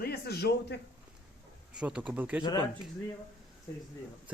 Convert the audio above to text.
Є з жовтих, Що то, кобилки чи коники? жеребчик зліва, цей зліва.